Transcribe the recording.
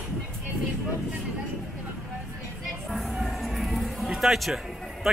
Witajcie! Tak.